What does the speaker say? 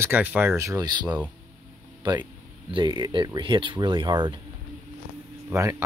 This guy fires really slow, but it hits really hard. But